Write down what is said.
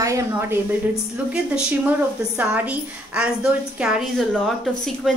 I am not able to. Look at the shimmer of the saree, as though it carries a lot of sequins.